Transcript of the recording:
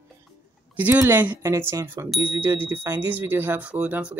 Did you learn anything from this video? Did you find this video helpful? Don't forget.